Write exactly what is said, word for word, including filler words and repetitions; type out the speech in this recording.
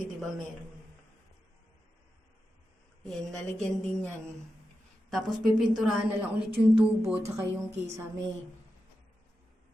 Di ba meron? Yan, lalagyan din yan. Tapos pipinturahan na lang ulit yung tubo tsaka yung kisame.